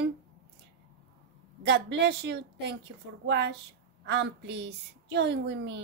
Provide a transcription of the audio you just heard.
God bless you. Thank you for watching, and please join with me.